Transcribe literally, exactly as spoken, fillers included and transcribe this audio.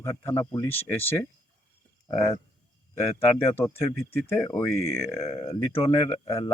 থানা পুলিশ এসে আহ, তার দেওয়া তথ্যের ভিত্তিতে ওই আহ, লিটনের।